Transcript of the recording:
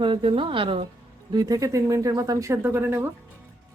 করার জন্য আরও 2 থেকে 3 মিনিটের মতো আমি সেদ্ধ করে নেব।